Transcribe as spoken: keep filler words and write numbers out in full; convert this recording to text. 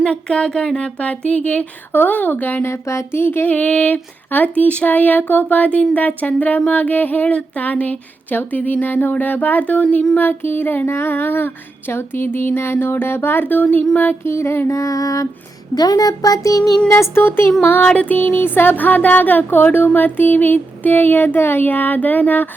ನಕ್ಕ ಗಣಪತಿಗೆ, ಓ ಗಣಪತಿಗೆ. ಅತಿಶಯ ಕೋಪದಿಂದ ಚಂದ್ರಮಗೆ ಹೇಳುತ್ತಾನೆ, ಚೌತಿ ದಿನ ನೋಡಬಾರ್ದು ನಿಮ್ಮ ಕಿರಣ, ಚೌತಿ ದಿನ ನೋಡಬಾರ್ದು ನಿಮ್ಮ ಕಿರಣ. ಗಣಪತಿ ನಿನ್ನ ಸ್ತುತಿ ಮಾಡ್ತೀನಿ ಸಭಾದಾಗ, ಕೊಡುಮತಿ ವಿದ್ಯೆಯ ದಯಾದನ.